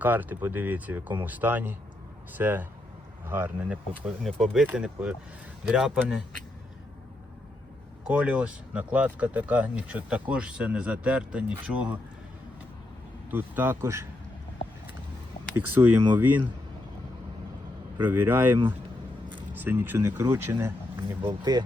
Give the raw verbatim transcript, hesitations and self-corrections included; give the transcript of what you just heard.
Карти, подивіться, в якому стані. Все гарне, не по- не побите, не подряпане. Коліос, накладка така, нічого, також все не затерто, нічого. Тут також фіксуємо він, провіряємо. Все нічого не кручене, ні болти.